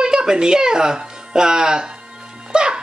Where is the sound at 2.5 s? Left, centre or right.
Right.